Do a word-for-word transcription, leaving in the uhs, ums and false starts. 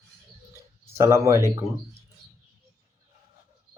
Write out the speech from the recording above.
সালামু আলাইকুম।